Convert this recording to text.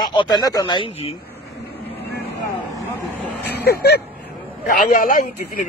Alternator na engine. I will allow you to finish.